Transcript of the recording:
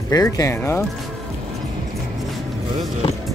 Beer can, huh? What is it?